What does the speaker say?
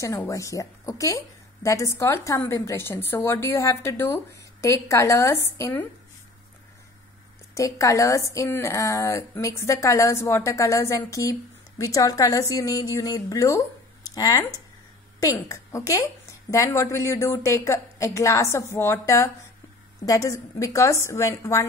Over here. Okay, that is called thumb impression. So what do you have to do? Take colors in, mix the colors, watercolors, and keep which all colors you need. You need blue and pink. Okay, then what will you do? Take a glass of water. That is because when one